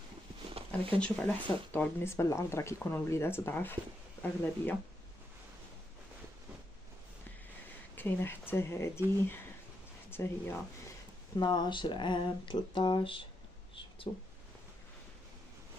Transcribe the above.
أنا كنشوف على حساب الطول. بالنسبة للعرض راه كيكونوا الوليدات ضعاف الأغلبية. كاينه حتى هادي، حتى هي 12 عام، 13، شفتوا.